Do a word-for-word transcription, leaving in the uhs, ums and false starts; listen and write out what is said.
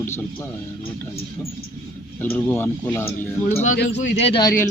ಸ್ವಲ್ಪ ಎಡವಟ್ಟಾಗಿತ್ತು. ಎಲ್ರಿಗೂ ಅನುಕೂಲ ಆಗಲಿ ಅಂತ. ಮುಳುಬಾಗಿಲ್ಗೂ ಇದೇ ದಾರಿಯಲ್ಲಿ.